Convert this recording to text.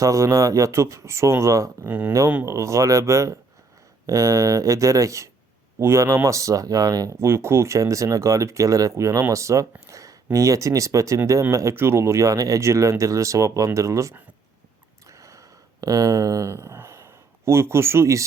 Yatağına yatıp sonra nevm galebe ederek uyanamazsa, yani uyku kendisine galip gelerek uyanamazsa niyeti nispetinde me'cur olur, yani ecirlendirilir, sevaplandırılır. Uykusu ise